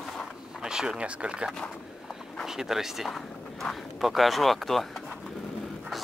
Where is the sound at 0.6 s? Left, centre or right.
Centre.